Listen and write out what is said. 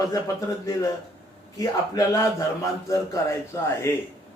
त्या पत्रात लिहिलं की आपल्याला धर्मांतर करायचं आहे.